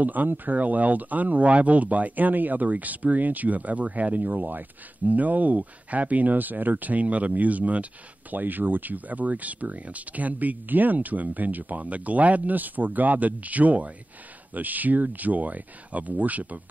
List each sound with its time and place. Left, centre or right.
0.0 s speech: right